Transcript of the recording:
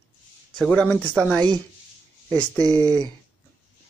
Seguramente están ahí.